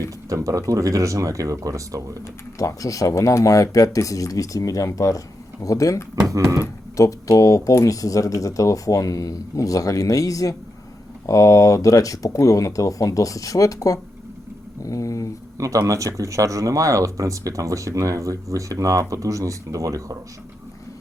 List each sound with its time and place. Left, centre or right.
0.3 s speech: right
2.6 s speech: left
6.2 s speech: right
6.9 s speech: left
14.8 s a sound: left
15.5 s speech: right